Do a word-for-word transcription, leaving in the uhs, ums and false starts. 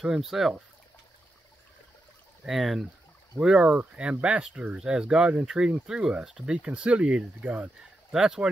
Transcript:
To himself. And we are ambassadors as God entreating through us to be conciliated to God. That's what